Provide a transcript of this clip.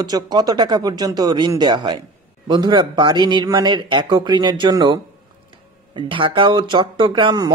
কত টাকা পর্যন্ত ঋণ দেওয়া হয়? বন্ধুরা, বাড়ি নির্মাণের একক ঋণের জন্য ঢাকা ও চট্টগ্রাম।